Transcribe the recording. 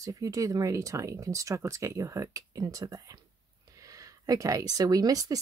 So if you do them really tight, you can struggle to get your hook into there. Okay, so we missed this